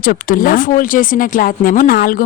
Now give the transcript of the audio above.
చెప్తున్నా. ఫోల్డ్ చేసిన క్లాత్ నేమో 4